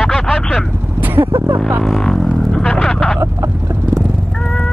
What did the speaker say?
Go punch him!